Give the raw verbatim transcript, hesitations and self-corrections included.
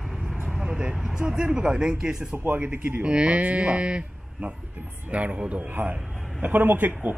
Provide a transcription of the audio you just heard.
なので一応全部が連携して底上げできるようなパーツにはなってますね。なるほど。はい。これも結構。